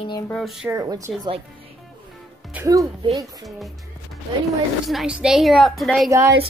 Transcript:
Ambrose shirt, which is like too big for me. But anyways, it's a nice day here out today, guys.